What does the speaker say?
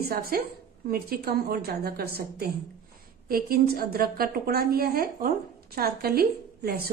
हिसाब से मिर्ची कम और ज़्यादा कर सकते हैं। 1 इंच अदरक का टुकड़ा लिया है और 4 कली लहसुन।